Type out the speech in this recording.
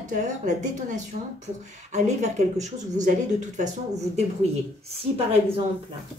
La détonation pour aller vers quelque chose où vous allez de toute façon vous débrouiller. Si par exemple,